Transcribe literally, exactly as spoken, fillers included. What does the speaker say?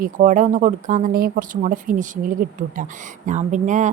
കൂടെ ഒന്ന് കൊടുക്കുകയെന്നുണ്ടെങ്കിൽ കുറച്ചും കൂടെ ഫിനിഷിങ്ങിൽ കിട്ടും കേട്ടോ. ഞാൻ പിന്നെ.